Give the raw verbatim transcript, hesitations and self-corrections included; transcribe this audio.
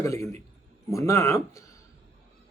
కలిగింది. మొన్న.